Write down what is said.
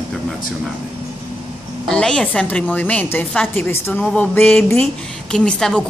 Internazionale. Lei è sempre in movimento, infatti questo nuovo baby che mi stavo